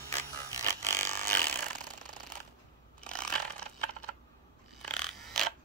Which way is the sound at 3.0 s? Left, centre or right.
Centre.